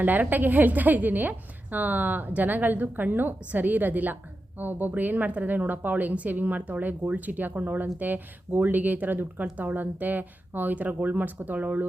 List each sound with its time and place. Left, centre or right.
0.0 s a woman's voice: right